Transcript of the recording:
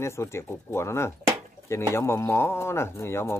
Nej xuas riam kuam kuam no na, ces nws yuav mos mos na, nws yuav mos.